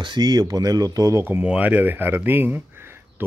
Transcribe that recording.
Así o ponerlo todo como área de jardín.